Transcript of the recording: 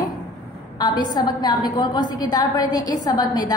अब इस सबक में आपने कौन कौन से किरदार पढ़े थे? इस सबक में।